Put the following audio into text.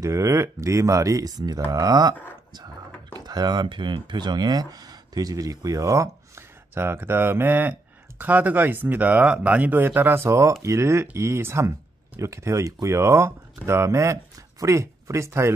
네 마리 있습니다. 자, 이렇게 다양한 표정의 돼지들이 있고요. 자, 그 다음에 카드가 있습니다. 난이도에 따라서 1, 2, 3 이렇게 되어 있고요. 그 다음에 프리스타일.